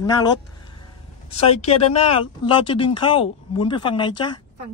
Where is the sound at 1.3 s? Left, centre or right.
Centre.